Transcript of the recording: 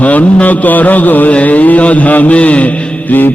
ধন্য কর গো এই অধমে।